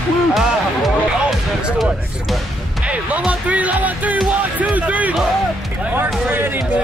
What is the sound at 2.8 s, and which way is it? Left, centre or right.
Speech, centre.